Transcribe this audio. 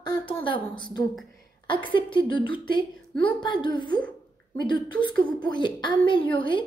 un temps d'avance. Donc, acceptez de douter, non pas de vous, mais de tout ce que vous pourriez améliorer.